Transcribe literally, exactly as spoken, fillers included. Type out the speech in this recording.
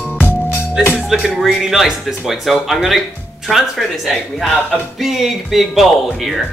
This is looking really nice at this point, so I'm gonna transfer this out. We have a big, big bowl here.